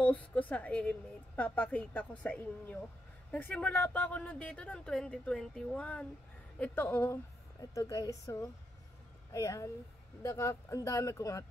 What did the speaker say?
Post ko sa Emit, papakita ko sa inyo. Nagsimula pa ako no dito ng 2021. Ito oh. Ito guys, so. Ayan. Ang dami kong